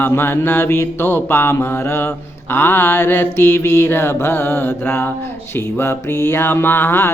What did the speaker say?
म्हणवितो Palmer Aarti Veerabhadra Shivpriya.